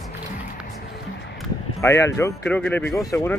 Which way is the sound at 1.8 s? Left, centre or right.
Centre.